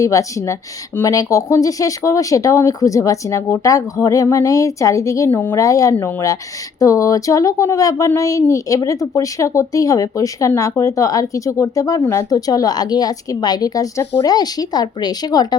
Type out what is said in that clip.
পাচ্ছি না, মানে কখন যে শেষ করবো সেটাও আমি খুঁজে পাচ্ছি না। গোটা ঘরে মানে চারিদিকে নোংরাই আর নোংরা। তো চলো কোনো ব্যাপার নয়, এবারে তো পরিষ্কার করতেই হবে, পরিষ্কার না করে তো আর কিছু করতে পারবো না। তো চলো আগে আজকে বাইরের কাজটা করে আসি, তারপরে এসে ঘরটা।